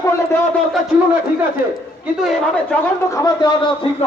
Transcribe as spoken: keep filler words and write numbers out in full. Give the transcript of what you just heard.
করলে দেওয়া দরকার ছিল না, ঠিক আছে, কিন্তু এভাবে জঘন্য খাবার দেওয়াটা ঠিক নয়।